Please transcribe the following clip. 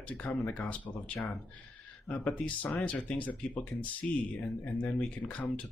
To come in the Gospel of John. But these signs are things that people can see, and then we can come to